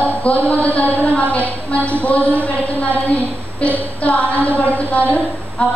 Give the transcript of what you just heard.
గోరుముద్ద తరపున మాకు మంచి భోజనం పెడుతున్నారని పిల్లలతో ఆనందపడుతున్నారు. ఆ.